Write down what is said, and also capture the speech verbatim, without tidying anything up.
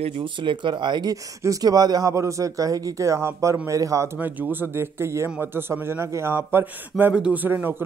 Juice लेकर आएगी, जिसके बाद यहाँ पर उसे कहेगी कि यहाँ पर मेरे हाथ में जूस देख के ये मत समझना कि यहाँ पर मैं भी दूसरे नौकर।